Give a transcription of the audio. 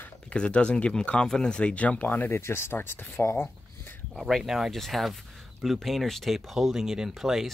because it doesn't give them confidence. They jump on it, it just starts to fall. Right now I just have blue painter's tape holding it in place.